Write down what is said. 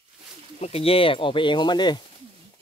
มันก็แยกออกไปเองของมันเด้